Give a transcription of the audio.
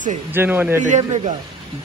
Genuine है। TMA का।